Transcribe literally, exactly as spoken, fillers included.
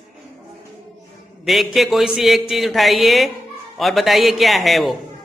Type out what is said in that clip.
देखिए कोई सी एक चीज उठाइए और बताइए क्या है वो।